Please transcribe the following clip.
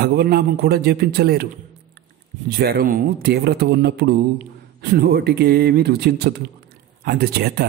భగవన్నామం కూడా జపించలేరు. జ్వరం తీవ్రత ఉన్నప్పుడు నోటికేమీ రుచించదు. అందుచేత.